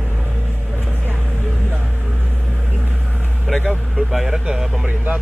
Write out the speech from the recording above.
Mereka berbayar ke pemerintah.